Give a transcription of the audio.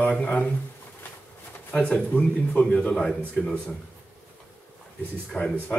An als ein uninformierter Leidensgenosse. Es ist keinesfalls